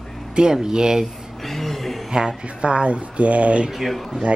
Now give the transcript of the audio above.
There he is. Happy Father's Day. Thank you. I got